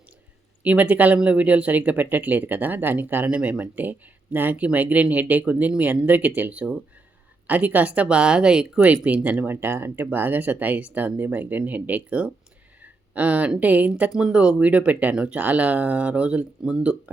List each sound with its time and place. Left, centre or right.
0.6 s speech: centre